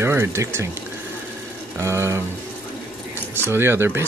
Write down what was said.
Are addicting. So yeah, they're basically.